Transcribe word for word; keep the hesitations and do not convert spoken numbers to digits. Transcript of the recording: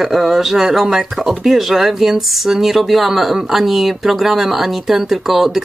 że Romek odbierze, więc nie robiłam ani programem, ani ten, tylko